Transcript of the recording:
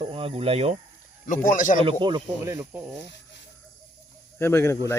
Nga gulay, oh. Lupo na siya, lupo. Lupo, lupo, gali, lupo, oh. Ay, may ginagulay.